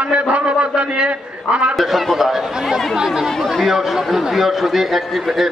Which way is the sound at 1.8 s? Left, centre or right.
Centre.